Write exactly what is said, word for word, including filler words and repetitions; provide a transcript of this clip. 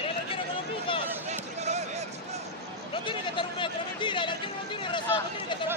El arquero como empuja. No tiene que estar un metro, mentira, el arquero no tiene razón, no tiene que estar un